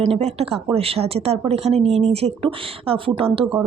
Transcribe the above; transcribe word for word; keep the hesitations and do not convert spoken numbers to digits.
নেবে একটা কাপড়ের সাহায্যে। তারপর এখানে নিয়ে নিয়েছি একটু ফুটন্ত গরম।